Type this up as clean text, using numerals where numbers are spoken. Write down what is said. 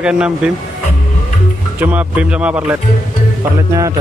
Pakai 6 beam. Cuma beam sama parlet. Parletnya ada.